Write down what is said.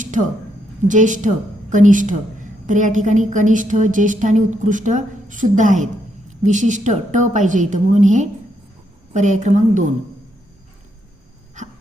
ज्येष्ठ, कनिष्ठ. तर या ठिकाणी कनिष्ठ, ज्येष्ठ आणि उत्कृष्ट शुद्ध आहेत. विशिष्ट ट पाहिजे इथं, म्हणून हे पर्याय क्रमांक 2.